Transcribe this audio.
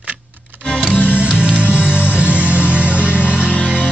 (no speech)